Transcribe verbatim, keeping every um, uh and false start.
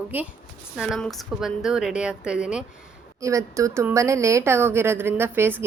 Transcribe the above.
ಹೋಗಿ ಸ್ನಾನ ಮುಗಿಸ್ಕೊಬಂದು ರೆಡಿ ಆಗ್ತಾಯಿದ್ದೀನಿ. ಇವತ್ತು ತುಂಬಾ ಲೇಟ್ ಆಗೋಗಿರೋದ್ರಿಂದ ಫೇಸ್ಗೆ.